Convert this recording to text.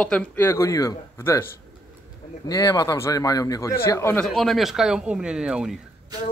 Potem je goniłem w deszcz. Nie ma tam, że nie mają mnie chodzić. One mieszkają u mnie, nie ja u nich.